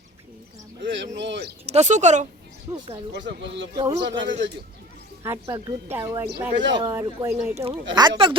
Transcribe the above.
તો શું કરો? શું કરું તો? શું કરું? હાથ પગ ધૂટતા હોય ને પાણી પાવાવાળું કોઈ નહીં તો શું? હાથ પગ.